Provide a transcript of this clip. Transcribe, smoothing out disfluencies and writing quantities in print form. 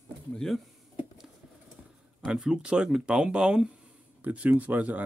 Hier. Ein Flugzeug mit Baum bauen, beziehungsweise